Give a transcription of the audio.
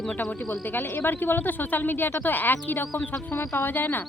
মোটামুটি বলতে গেলে। এবার কি বলতো, সোশ্যাল মিডিয়াটা তো একই রকম সবসময় পাওয়া যায় না।